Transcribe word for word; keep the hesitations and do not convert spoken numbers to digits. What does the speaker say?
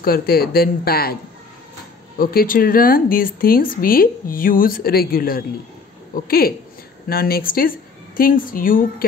करते हैं. Then bag. Okay children, these things we use regularly. Okay, now next is things you.